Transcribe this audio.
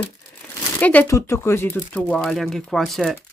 Ed è tutto così, tutto uguale, anche qua c'è.